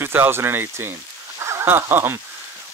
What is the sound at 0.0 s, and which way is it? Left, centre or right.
Speech, right.